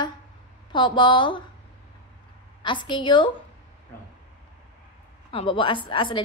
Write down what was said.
Pobo asking you. No. Oh, Bobo ask.